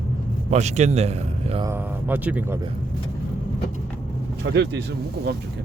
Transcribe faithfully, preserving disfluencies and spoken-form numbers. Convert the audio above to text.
맛있겠네. 야, 맛집인가 봐. 차 댈 데 있으면 묵고 가면 좋겠네.